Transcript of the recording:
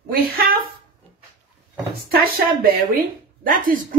We have Stasha Berry, that is.